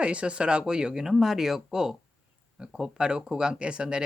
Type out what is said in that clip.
있어서라고 여기는 말이었고 곧바로 국왕께서.